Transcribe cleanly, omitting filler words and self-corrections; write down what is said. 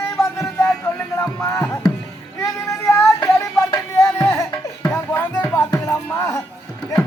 வந்திருந்தா சொல்லுங்களம்மா. வீதி வீதியா தேடி பார்க்கின்றேனே, என் குழந்தை பார்த்தீங்களம்மா? என்.